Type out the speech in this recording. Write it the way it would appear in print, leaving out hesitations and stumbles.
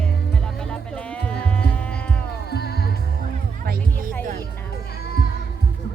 ไปแล้วไปแล้วไปแล้ว ไป ไม่มีใคร อีก หยิบน้ำไง